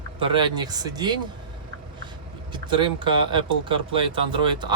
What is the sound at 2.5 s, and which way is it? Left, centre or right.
Speech, centre.